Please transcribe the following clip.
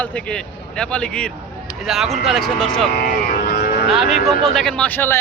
থেকে নেপালি গির, এই যে আগুন কালেকশন দর্শক। নাভি কম্বল দেখেন মাশাআল্লাহ।